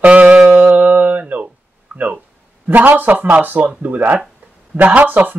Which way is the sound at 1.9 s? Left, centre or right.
Right.